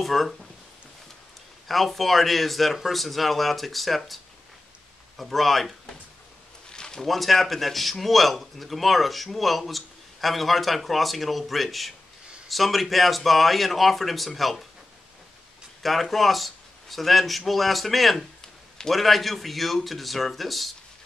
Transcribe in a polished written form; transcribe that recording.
Over how far it is that a person is not allowed to accept a bribe. It once happened that Shmuel, in the Gemara, Shmuel was having a hard time crossing an old bridge. Somebody passed by and offered him some help. Got across. So then Shmuel asked the man, "What did I do for you to deserve this?"